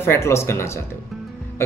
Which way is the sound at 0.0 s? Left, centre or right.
Left.